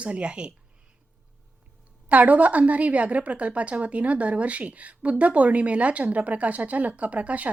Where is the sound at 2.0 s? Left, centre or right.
Right.